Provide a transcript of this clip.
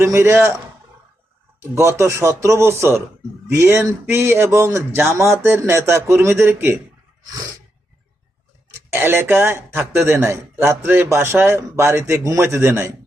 কর্মীরা গত 17 বছর বিএনপি এবং জামাতের নেতা কর্মীদেরকে এলাকায় থাকতে দেয় নাই, রাত্রে বাসায় বাড়িতে ঘুমাইতে দেয় নাই।